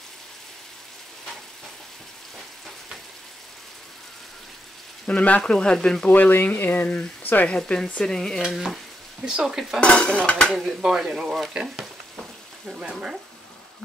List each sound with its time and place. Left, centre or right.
5.0 s speech: left
6.0 s speech: left
7.4 s cutlery: left
8.0 s speech: centre
8.4 s stir: centre
9.2 s speech: centre
9.8 s cutlery: left
10.5 s speech: centre